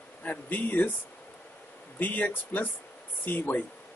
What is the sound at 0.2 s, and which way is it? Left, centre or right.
Speech, left.